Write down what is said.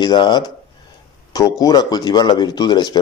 Procura cultivar la virtud de la esperanza.